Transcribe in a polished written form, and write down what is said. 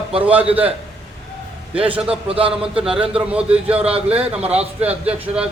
ಪರವಾಗಿದೆ. ದೇಶದ ಪ್ರಧಾನಮಂತ್ರಿ ನರೇಂದ್ರ ಮೋದಿಜಿಯವರಾಗಲಿ, ನಮ್ಮ ರಾಷ್ಟ್ರೀಯ ಅಧ್ಯಕ್ಷರಾಗಲಿ.